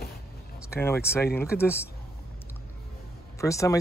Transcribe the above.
It's kind of exciting. Look at this. First time I